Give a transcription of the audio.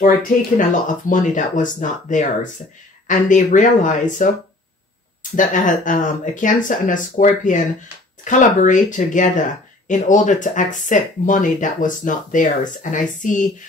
Or taking a lot of money that was not theirs. And they realize that a Cancer and a Scorpion collaborate together in order to accept money that was not theirs. And I see